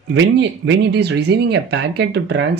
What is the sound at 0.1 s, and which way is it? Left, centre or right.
Speech, right.